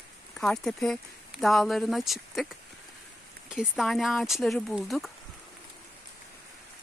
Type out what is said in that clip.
Kartepe dağlarına çıktık. Kestane ağaçları bulduk.